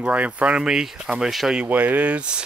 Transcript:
Right in front of me, I'm going to show you what it is.